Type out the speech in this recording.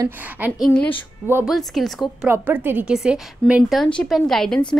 And English verbal skills को proper तरीके से mentorship and guidance में।